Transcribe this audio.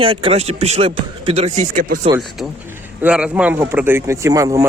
Краще пішли б під російське посольство. Зараз манго продають на ці манго.